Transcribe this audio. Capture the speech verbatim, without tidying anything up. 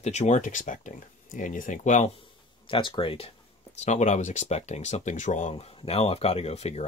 that you weren't expecting. And you think, well, that's great. It's not what I was expecting. Something's wrong. Now I've got to go figure